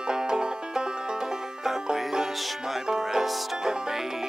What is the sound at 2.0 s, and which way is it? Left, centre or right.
Music, centre.